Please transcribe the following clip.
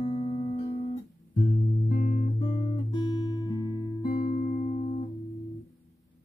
(no speech)